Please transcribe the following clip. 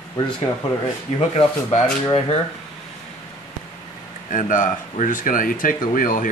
We're just gonna put it right, you hook it up to the battery right here, and we're just gonna, you take the wheel here.